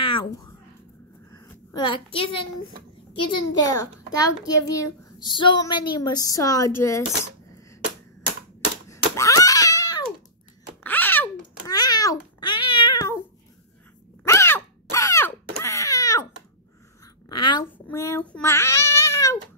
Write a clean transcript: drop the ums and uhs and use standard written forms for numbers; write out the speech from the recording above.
Ow. Get in there. That'll give you so many massages. Ow! Ow! Ow! Ow! Ow! Ow! Ow! Ow! Meow! Meow!